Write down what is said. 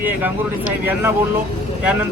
गांगुर्डे साहेब यांना बोललो. त्यानंतर.